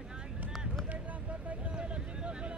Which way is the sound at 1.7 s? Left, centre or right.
Right.